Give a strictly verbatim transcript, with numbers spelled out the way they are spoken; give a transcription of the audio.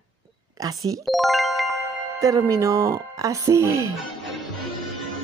así, terminó así.